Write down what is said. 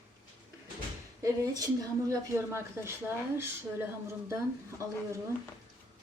Evet, şimdi hamur yapıyorum arkadaşlar. Şöyle hamurumdan alıyorum.